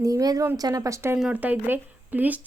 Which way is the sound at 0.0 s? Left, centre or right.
Right.